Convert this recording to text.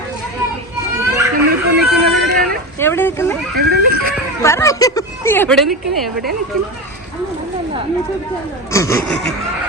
നമ്മളിപ്പോ നിൽക്കുന്നത് എവിടെയാണ്? എവിടെ നിൽക്കുന്നത്? പറ, എവിടെ നിൽക്കുന്നത്? എവിടെ നിൽക്കുന്നത്?